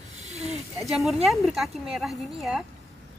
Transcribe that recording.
Ya, jamurnya berkaki merah gini ya.